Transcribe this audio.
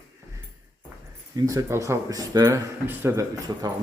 İndi isə qalxaq üstə. Üstə də 3 otaq.